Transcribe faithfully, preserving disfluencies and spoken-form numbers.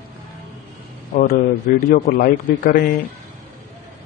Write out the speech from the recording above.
और वीडियो को लाइक भी करें।